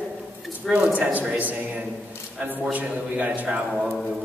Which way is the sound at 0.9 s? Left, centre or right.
Right.